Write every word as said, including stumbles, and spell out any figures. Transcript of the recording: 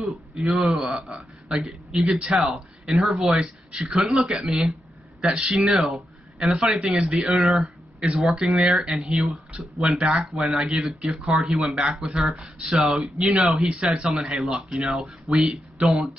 You, uh, like, you could tell in her voice, she couldn't look at me, that she knew. And the funny thing is, the owner is working there, and he went back when I gave the gift card, he went back with her. So, you know, he said something, hey, look, you know, we don't.